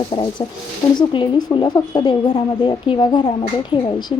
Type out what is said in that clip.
करायचं, पण सुकलेली फुलं फक्त देवघरामध्ये किंवा घरामध्ये ठेवायची.